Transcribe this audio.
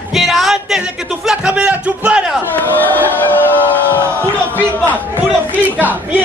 Que era antes de que tu flaca me la chupara. Puro feedback, puro clica.